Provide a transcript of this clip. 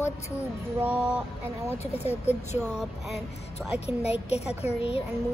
Want to draw and I want to get a good job and so I can like get a career and move.